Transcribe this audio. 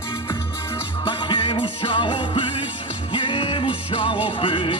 Tak nie musiało być, nie musiało być.